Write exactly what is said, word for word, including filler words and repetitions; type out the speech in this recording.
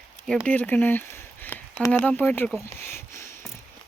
எப்படி இருக்குன்னு. அங்கே தான் போயிட்டுருக்கோம்.